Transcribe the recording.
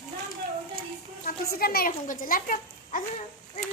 পিসিটা এরকম করছে ল্যাপটপ।